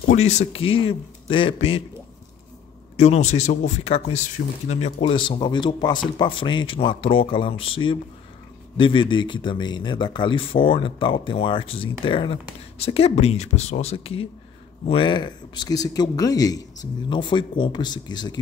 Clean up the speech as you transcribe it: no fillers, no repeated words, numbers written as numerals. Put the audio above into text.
Colhi isso aqui, de repente, eu não sei se eu vou ficar com esse filme aqui na minha coleção. Talvez eu passe ele para frente, numa troca lá no sebo. DVD aqui também, né? Da Califórnia, tal, tem uma artes interna. Isso aqui é brinde, pessoal. Isso aqui não é... Porque isso aqui eu ganhei. Não foi compra isso aqui. Isso aqui.